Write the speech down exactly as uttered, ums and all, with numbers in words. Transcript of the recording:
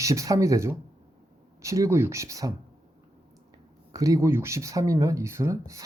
육십삼이 되죠. 칠, 구, 육십삼. 그리고 육십삼이면 이 수는